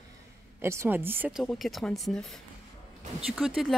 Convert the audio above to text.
Elles sont à 17,99 €. Du côté de la